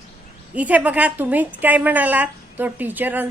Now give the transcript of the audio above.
इथे बघा, तुम्हीच काय म्हणालात, तो टीचरांचा.